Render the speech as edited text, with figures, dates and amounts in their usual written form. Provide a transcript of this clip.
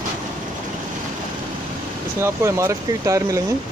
इसमें आपको MRF के टायर मिलेंगे।